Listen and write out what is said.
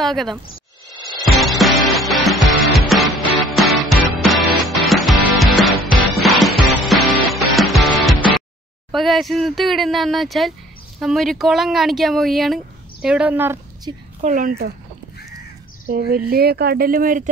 സ്വാഗതം. അപ്പോൾ ഗൈസ്, ഇന്നത്തെ വീട് എന്താണെന്ന് വെച്ചാൽ നമ്മൊരു കുളം കാണിക്കാൻ പോവുകയാണ്. ഇവിടെ നിറച്ച് കുളം കേട്ടോ, വലിയ കടൽ മാതിരി.